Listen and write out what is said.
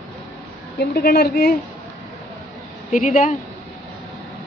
எப்படி கண்ணா இருக்கு தெரியுதா?